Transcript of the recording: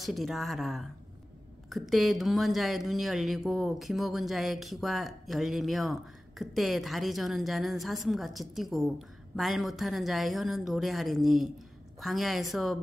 하시리라 하라. 그때 눈먼 자의 눈이 열리고 귀먹은 자의 귀가 열리며 그때 다리 저는 자는 사슴같이 뛰고 말 못하는 자의 혀는 노래하리니 광야에서.